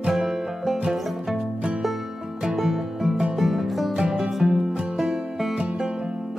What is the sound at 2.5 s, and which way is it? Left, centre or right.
Music, centre.